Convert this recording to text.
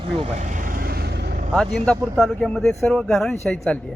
मी उभा आहे. आज इंदापूर तालुक्यामध्ये सर्व घराणेशाही चालली आहे.